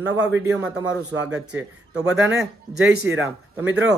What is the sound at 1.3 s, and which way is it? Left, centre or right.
A man's voice, centre.